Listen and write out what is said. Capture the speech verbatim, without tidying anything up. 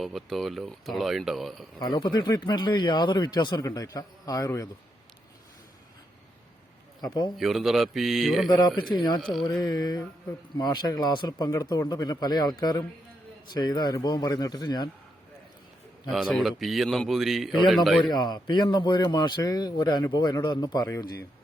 പത്തോ കൊല്ലത്തോളം ആയിണ്ടാവും. അലോപ്പതി ട്രീറ്റ്മെന്റിൽ യാതൊരു വ്യത്യാസം എനിക്ക് ഉണ്ടായിട്ടില്ല, ആയുർവേദം. അപ്പോൾ urine therapy. Urine therapy ചെയ്- ഞാൻ ച- ഒരു മാഷ ക്ലാസ്സിൽ പങ്കെടുത്തുകൊണ്ട് പിന്നെ പല ആൾക്കാരും ചെയ്ത അനുഭവം പറയുന്ന കേട്ടിട്ട് ഞാൻ ആ, നമ്മുടെ P N Namboothiri. P N Namboothiri, ആ പി എൻ നമ്പൂതിരി മാഷ് ഒരു അനുഭവം എന്നോട് അന്ന് പറയുകയും ചെയ്യും.